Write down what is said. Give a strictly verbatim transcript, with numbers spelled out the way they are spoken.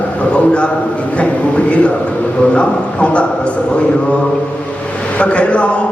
ပဗုဒ္ဓဘူဒီခိုင်ကိုပဒေကဘုရားနော်ထောင်းတာပစဘောယောပခဲလော။